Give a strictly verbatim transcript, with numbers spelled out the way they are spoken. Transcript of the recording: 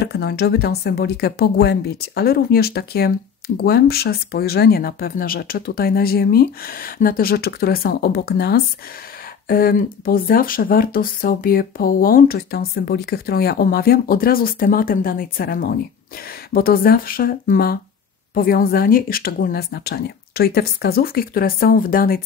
Zerknąć, żeby tę symbolikę pogłębić, ale również takie głębsze spojrzenie na pewne rzeczy tutaj na Ziemi, na te rzeczy, które są obok nas, bo zawsze warto sobie połączyć tą symbolikę, którą ja omawiam, od razu z tematem danej ceremonii, bo to zawsze ma powiązanie i szczególne znaczenie. Czyli te wskazówki, które są w danej